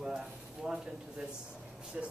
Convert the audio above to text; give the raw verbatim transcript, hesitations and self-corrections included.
uh, want into this system.